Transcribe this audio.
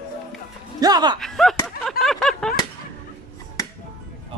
Yaba!